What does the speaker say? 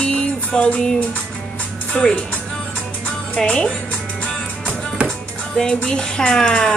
Volume 3. Okay. Then we have